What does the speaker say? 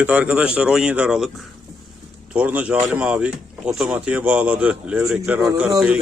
Evet arkadaşlar, 17 Aralık. Tornacı Halim abi otomatiğe bağladı. Levrekler arka arkaya.